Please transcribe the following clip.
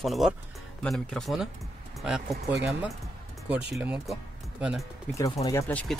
Bor. Mana mikrofoni. Mana qo'yib qo'yganman. Ko'rishingiz mumkin. Mana mikrofonni gaplashib.